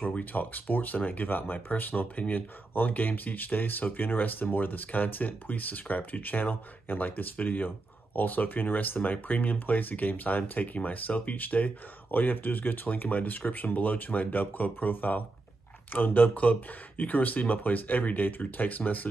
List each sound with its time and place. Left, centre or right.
0.0 s speech: left